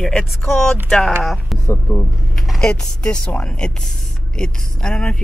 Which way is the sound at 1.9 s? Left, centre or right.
Left.